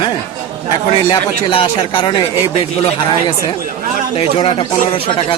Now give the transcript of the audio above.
হ্যাঁ, এখন এই ল্যাপা চেলা আসার কারণে এই বেডগুলো হারায় গেছে। তো এই জোড়াটা 1500 টাকা।